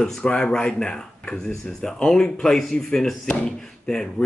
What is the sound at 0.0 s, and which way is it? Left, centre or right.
Speech, centre.